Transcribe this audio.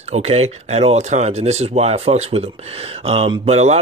okay, at all times. And this is why I fucks with them. But a lot